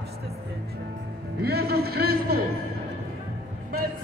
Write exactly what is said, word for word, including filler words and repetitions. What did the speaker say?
Jezus Chrystus!